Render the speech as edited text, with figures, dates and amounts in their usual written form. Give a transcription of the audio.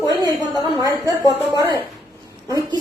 কইনি এই পর্যন্ত, আমার মায়ের কত করে আমি।